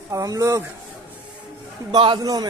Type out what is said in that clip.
अब हम लोग बादलों में।